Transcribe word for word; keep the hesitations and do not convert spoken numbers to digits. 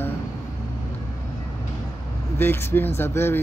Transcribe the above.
They experience a very